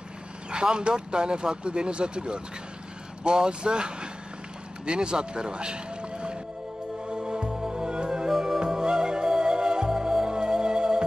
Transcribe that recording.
Tam 4 tane farklı deniz atı gördük. Boğaz'da deniz atları var.